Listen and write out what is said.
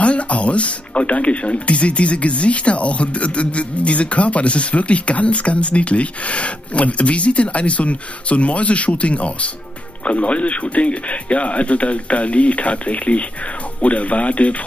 Aus. Oh, danke schön. Diese Gesichter auch und diese Körper, das ist wirklich ganz, ganz niedlich. Und wie sieht denn eigentlich so ein Mäuseshooting aus? Ein Mäuseshooting, ja, also da liege ich tatsächlich oder warte.